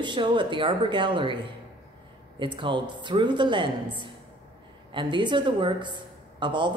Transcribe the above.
Show at the Arbour Gallery. It's called Through the Lens. And these are the works of all the